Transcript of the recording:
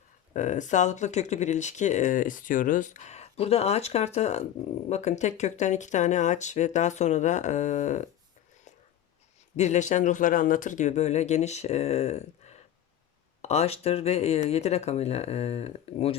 Sağlıklı köklü bir ilişki istiyoruz. Burada ağaç kartı, bakın tek kökten iki tane ağaç ve daha sonra da birleşen ruhları anlatır gibi böyle geniş ağaçtır ve 7 rakamıyla mucize.